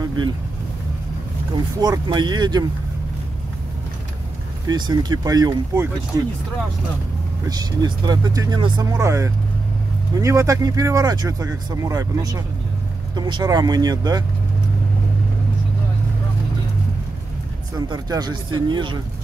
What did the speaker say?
Автомобиль. Комфортно едем. Песенки поем. Пой почти не страшно. Почти не страшно. Это тебе не на самурае. Но Нива так не переворачивается, как самурай, потому что рамы нет, да? Потому что, да, рамы нет. Центр тяжести ниже.